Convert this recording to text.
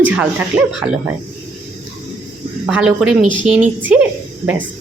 ঝাল থাকলে ভালো হয়। ভালো করে মিশিয়ে নিচ্ছি, ব্যাস।